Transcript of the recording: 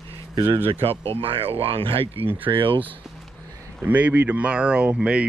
Because there's a couple mile long hiking trails. And maybe tomorrow, maybe